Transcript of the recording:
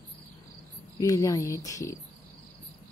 月亮液体。